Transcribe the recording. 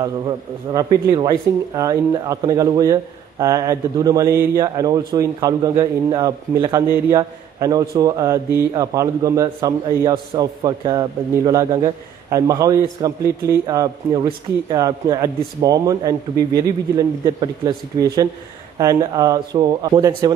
Rapidly rising in Attanagalu Oya, at the Dunamale area, and also in Kaluganga in Milakanda area, and also the Panadugama, some areas of Nilwala Ganga. And Mahaoya is completely risky at this moment, and to be very vigilant with that particular situation. And so more than 7.